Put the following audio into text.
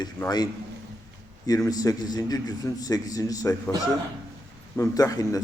Ecmaîn. 28. Cüzün 8. sayfası Mümtehinne.